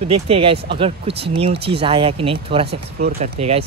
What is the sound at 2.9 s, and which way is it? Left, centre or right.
Speech, right.